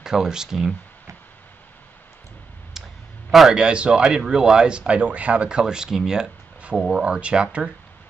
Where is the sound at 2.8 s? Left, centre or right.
Centre.